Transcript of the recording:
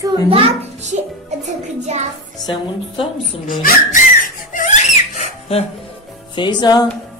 Şuradan şey takacağız. Sen bunu tutar mısın böyle? Heh. Feyza.